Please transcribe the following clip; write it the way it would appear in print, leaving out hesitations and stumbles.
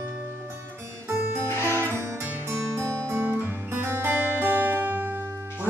(no speech)